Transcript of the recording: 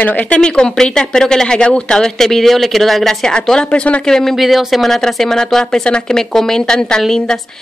Bueno, esta es mi comprita. Espero que les haya gustado este video. Le quiero dar gracias a todas las personas que ven mi video semana tras semana, a todas las personas que me comentan tan lindas.